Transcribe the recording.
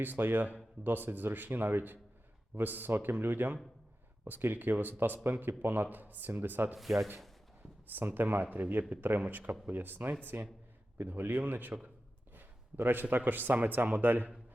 Крісла є досить зручні навіть високим людям, оскільки висота спинки понад 75 см. Є підтримочка поясниці, підголівничок. До речі, також саме ця модель.